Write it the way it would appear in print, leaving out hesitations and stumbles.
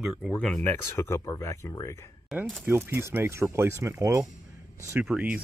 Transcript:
We're gonna next hook up our vacuum rig. And Fieldpiece makes replacement oil. Super easy.